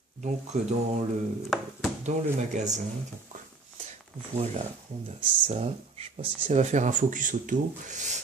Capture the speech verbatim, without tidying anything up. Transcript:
Donc dans le, dans le magasin. Donc voilà, on a ça. Je sais pas si ça va faire un focus auto.